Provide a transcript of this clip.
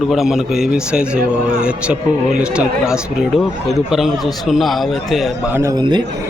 కూడా మనకు heavy size HF Holstein cross breed. పొదుపు పరంగా చూసుకున్న ఆవు అయితే బాగానే ఉంది.